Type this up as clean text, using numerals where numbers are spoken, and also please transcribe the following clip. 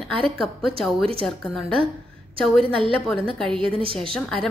അര കപ്പ് ചൗരി ചേർക്കുന്നുണ്ട്. ചൗരി നല്ല പോലെ ഒന്ന് കഴുകിയതിന് ശേഷം അര